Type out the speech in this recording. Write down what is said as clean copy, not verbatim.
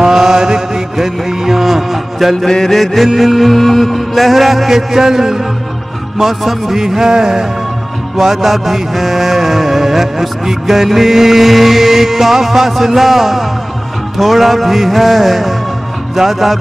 की गलियां। चल मेरे दिल लहरा के चल, मौसम भी है वादा भी है, उसकी गली का फासला थोड़ा भी है ज़्यादा।